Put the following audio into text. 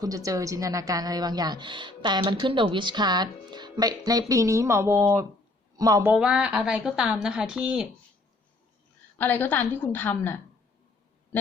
คุณจะเจอจินตนาการอะไรบางอย่าง แต่มันขึ้น The Witch Card ในปีนี้หมอโบว่าอะไรก็ตามนะคะ ที่ อะไรก็ตามที่คุณทำน่ะ